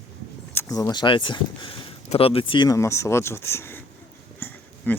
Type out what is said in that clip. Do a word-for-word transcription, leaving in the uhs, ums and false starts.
Залишається традиційно насолоджуватися.